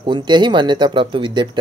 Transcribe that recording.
कोणत्याही मान्यताप्राप्त विद्यापीठात.